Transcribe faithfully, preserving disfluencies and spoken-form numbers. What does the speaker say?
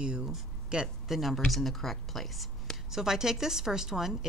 You get the numbers in the correct place. So if I take this first one,